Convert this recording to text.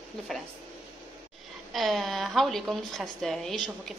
ال fraise. هاوليكم ال fraise تاعي، شوفوا كيف.